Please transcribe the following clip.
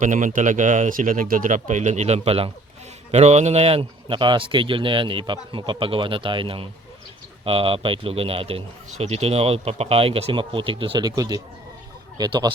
Pa naman talaga sila nagda-drop pa, ilan-ilan pa lang. Pero ano na yan, naka-schedule na yan, magpapagawa na tayo ng paitlogan natin. So dito na ako papakain kasi maputik doon sa likod eh. Ito kasi.